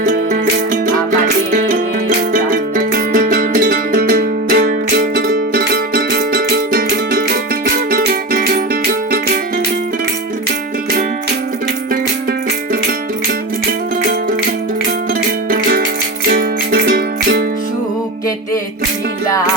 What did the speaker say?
আমারে কান্দাইলি। সুখেতে ছিলাম।